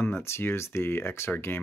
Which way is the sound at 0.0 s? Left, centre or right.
Left.